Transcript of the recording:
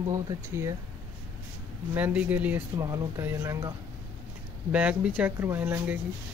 बहुत अच्छी है, मेहंदी के लिए इस्तेमाल होता है ये लहंगा। बैक भी चेक करवाएं लहंगे की।